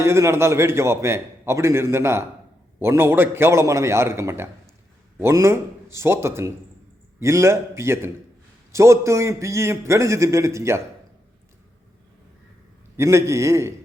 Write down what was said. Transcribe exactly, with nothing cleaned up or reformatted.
எது நடந்தாலும் வேடிக்கை பார்ப்பேன் அப்படின்னு இருந்தேன்னா உன்னை விட கேவலமானவன் யாரும் இருக்க மாட்டேன். ஒன்று சோத்தை தின்னு, இல்லை பிய்ய தின்னு. சோத்தையும் பிய்யையும் பிணைஞ்சு திம்பேன்னு திங்காது. இன்னைக்கு.